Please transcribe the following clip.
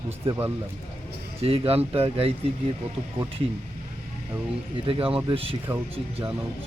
বুঝতে পারলাম যে এই গানটা গাইতে গিয়ে কত কঠিন এবং এটাকে আমাদের শেখা উচিত, জানা উচিত।